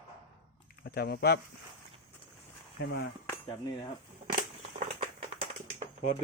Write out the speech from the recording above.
พอจับมาปั๊บ ให้มาจับนี่นะครับ พอ